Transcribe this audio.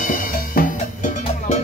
(no speech)